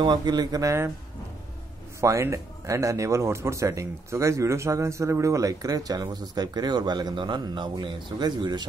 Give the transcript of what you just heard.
हम आपके लेकर आए हैं find and enable hotspot setting. So guys, video start करने से पहले वीडियो को लाइक करें, चैनल को सब्सक्राइब करें और बेल आइकन दबाना ना भूलें। So guys, video.